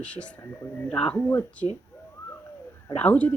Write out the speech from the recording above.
বিশেষ স্নান করবেন। রাহু যদি।